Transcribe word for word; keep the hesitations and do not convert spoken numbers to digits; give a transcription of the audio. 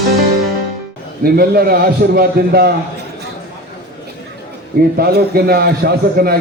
ನಿಮ್ಮೆಲ್ಲರ ಆಶೀರ್ವಾದದಿಂದ ಈ ತಾಲೂಕಿನ ಶಾಸಕನಾಗಿ.